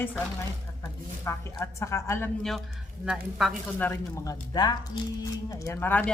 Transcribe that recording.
Guys, ano guys, at nag-iimpake. At saka alam nyo na impake ko na rin yung mga daing. Ayan, marami.